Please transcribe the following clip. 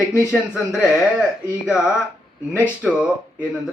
Technicians ಅಂದ್ರೆ ಈಗ next ಏನಂದ್ರೆ.